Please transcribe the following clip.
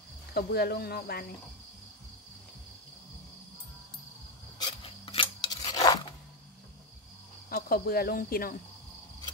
ข้าวเบือลงเนาะบาดนี้ เอาข้าวเบือลงพี่น้อง